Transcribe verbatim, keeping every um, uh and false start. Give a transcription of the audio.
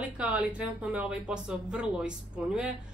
Ali trenutno me ovaj posao vrlo ispunjuje.